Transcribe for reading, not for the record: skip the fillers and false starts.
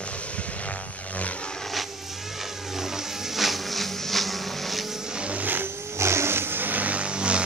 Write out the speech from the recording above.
(no speech)